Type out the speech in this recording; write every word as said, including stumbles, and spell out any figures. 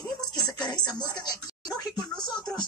Tenemos que sacar a esa mosca de aquí. Enoje con nosotros.